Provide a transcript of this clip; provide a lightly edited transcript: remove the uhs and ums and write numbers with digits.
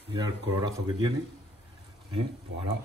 Mira el colorazo que tiene, ¿eh? Pues ahora